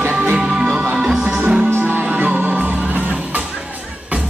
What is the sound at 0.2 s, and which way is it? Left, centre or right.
Music, centre.